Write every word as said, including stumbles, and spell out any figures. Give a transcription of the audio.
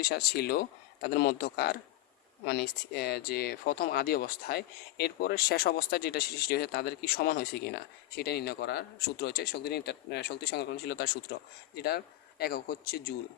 ছিল তাদের মধ্যকার মানে যে প্রথম আদি অবস্থায়, এরপরে শেষ অবস্থায় যেটা সৃষ্টি হয়েছে তাদের কি সমান হয়েছে কিনা সেটা নির্ণয় করার সূত্র হচ্ছে শক্তি শক্তি সংরক্ষণশীলতার সূত্র, যেটার একক হচ্ছে জুল।